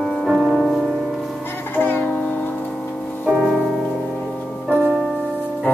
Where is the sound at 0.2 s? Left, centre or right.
Centre.